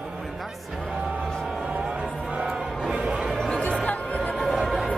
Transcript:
Documentação.